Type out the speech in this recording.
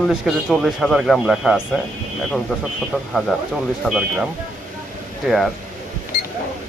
40 KG 40,000 গ্রাম লেখা আছে, একক দশক শতক হাজার, 40,000 গ্রাম টেয়ার।